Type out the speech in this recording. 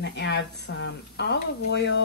I'm gonna add some olive oil.